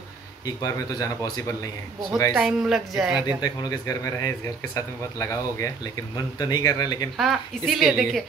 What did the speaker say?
एक बार में तो जाना पॉसिबल नहीं है। बहुत टाइम लग जाएगा। इतना दिन तक हम लोग इस घर में रहे, इस घर के साथ में बहुत लगाव हो गया, लेकिन मन तो नहीं कर रहा है, लेकिन हाँ इसीलिए देखिए।